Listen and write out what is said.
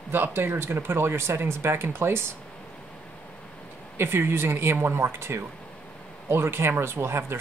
The updater is going to put all your settings back in place if you're using an EM1 Mark II. Older cameras will have their